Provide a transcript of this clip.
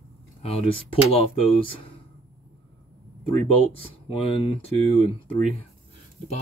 I'll just pull off those three bolts, 1, 2, and 3.